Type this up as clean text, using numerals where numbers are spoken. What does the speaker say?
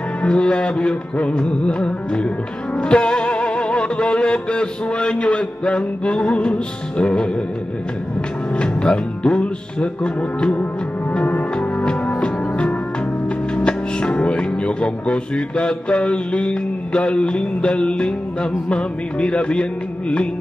Labios con labios, todo lo que sueño es tan dulce, tan dulce como tú. Sueño con cositas tan lindas, linda, linda, mami, mira bien linda.